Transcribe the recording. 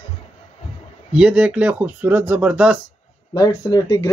ये देख ले खूबसूरत ज़बरदस्त लाइट स्लेटी ग्रे।